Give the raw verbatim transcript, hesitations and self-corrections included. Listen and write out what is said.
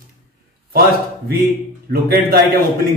First we locate the item opening.